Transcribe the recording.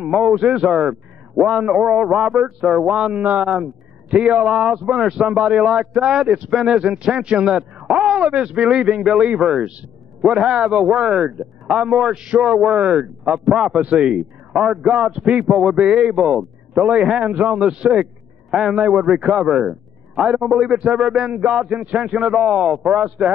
Moses or one Oral Roberts or one T.L. Osborn or somebody like that. It's been his intention that all of his believing believers would have a word, a more sure word of prophecy, or God's people would be able to lay hands on the sick and they would recover. I don't believe it's ever been God's intention at all for us to